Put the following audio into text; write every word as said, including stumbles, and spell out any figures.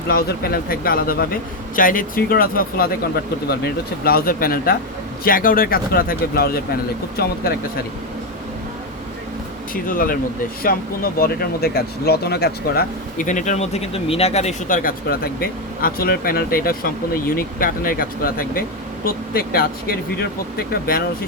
ব্লাউজের প্যানেল থাকবে আলাদাভাবে, চাইলে থ্রি কোয়ার্টার অথবা ফুল হাতে কনভার্ট করতে পারবেন। এটা হচ্ছে ব্লাউজের প্যানেলটা, জ্যাকার্ডের কাজ করা থাকবে ব্লাউজের প্যানেলে। খুব চমৎকার একটা শাড়ি, সিঁদুর লালের মধ্যে সম্পূর্ণ বডিটার মধ্যে কাজ, লতানো কাজ করা। ইভেন এটার মধ্যে কিন্তু মিনাকারি সুতার কাজ করা থাকবে। আঁচলের প্যানেলটা এটা সম্পূর্ণ ইউনিক প্যাটার্নের কাজ করা থাকবে। প্রত্যেকটা আজকের ভিডিওর প্রত্যেকটা বেনারসি।